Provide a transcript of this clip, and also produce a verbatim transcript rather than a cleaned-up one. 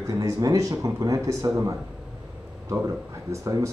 Dakle, naizmenična komponenta je sada manja. Dobro, ajde da stavimo.